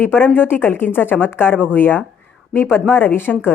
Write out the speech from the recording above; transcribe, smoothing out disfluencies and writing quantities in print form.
श्री परमज्योती कल्कींचा चमत्कार बघूया. मी पद्मा रविशंकर.